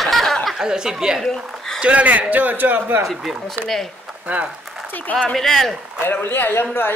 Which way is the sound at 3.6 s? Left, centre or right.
Right.